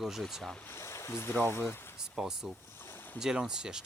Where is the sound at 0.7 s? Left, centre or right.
Left.